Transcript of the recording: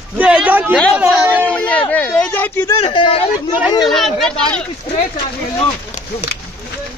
तेजा किधर है? तेजा किधर है?